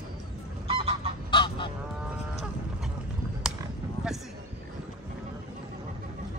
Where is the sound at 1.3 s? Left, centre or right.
Centre.